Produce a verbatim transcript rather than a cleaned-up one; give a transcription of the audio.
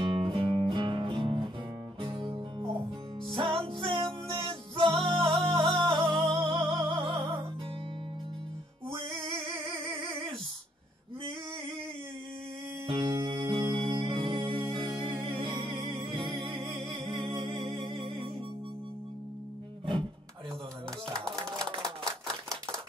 Oh, something is wrong with me. ありがとうございました。